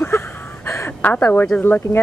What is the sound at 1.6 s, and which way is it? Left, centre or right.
Speech, left.